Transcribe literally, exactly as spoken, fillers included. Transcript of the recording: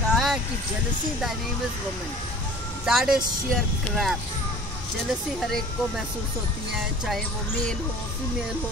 कहा है कि jealousy thy name is woman, that is sheer crap. Jealousy हर एक को महसूस होती है, चाहे वो मेल हो, फीमेल हो।